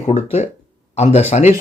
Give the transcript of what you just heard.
கொடுத்து அந்த சனி.